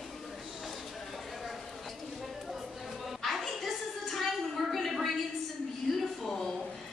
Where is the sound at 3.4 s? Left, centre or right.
Centre.